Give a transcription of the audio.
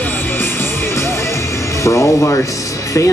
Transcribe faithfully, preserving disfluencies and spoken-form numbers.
For all of our fans.